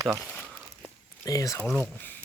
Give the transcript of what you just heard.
จ้ะ นี่สองลูก